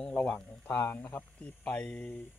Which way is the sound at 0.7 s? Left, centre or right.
Left.